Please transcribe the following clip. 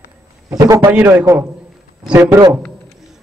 Este compañero dejó, sembró.